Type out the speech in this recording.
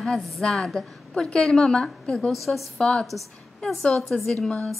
Arrasada, porque a irmã má pegou suas fotos e as outras irmãs.